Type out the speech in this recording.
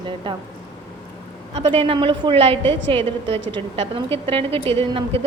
കേട്ടോ. അപ്പോൾ അതേ നമ്മൾ ഫുള്ളായിട്ട് ചെയ്തെടുത്ത് വെച്ചിട്ടുണ്ട്. അപ്പോൾ നമുക്ക് ഇത്രയാണ് കിട്ടിയത്. നമുക്കിത്.